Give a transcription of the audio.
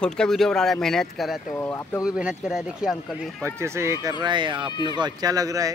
खुद का वीडियो बना रहा है, मेहनत कर रहा है, तो आप लोग भी मेहनत कर रहे हैं। देखिए अंकल भी बच्चे से ये कर रहा है, अपने को अच्छा लग रहा है।